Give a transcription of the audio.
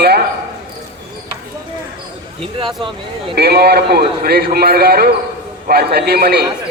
భీమవరపు సురేష్ కుమార్ గారు వారి సతీమణి.